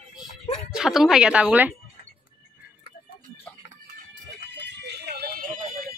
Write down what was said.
Satung phaikha tabuk le.